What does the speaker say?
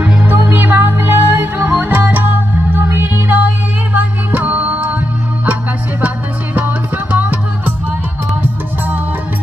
তুমি বাংলার ধ্রুবতারা, তুমি হৃদয়ের বাতিঘর, আকাশে বাতাসে বজ্রকণ্ঠ তোমার কণ্ঠস্বর।